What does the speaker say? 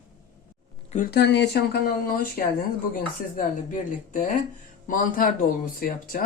Gülten'le Yaşam kanalına hoş geldiniz. Bugün sizlerle birlikte mantar dolgusu yapacağız.